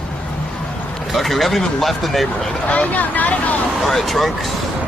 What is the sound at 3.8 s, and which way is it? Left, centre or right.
Speech, centre.